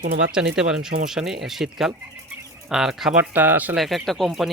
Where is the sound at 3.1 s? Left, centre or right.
Right.